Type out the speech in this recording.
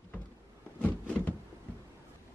(no speech)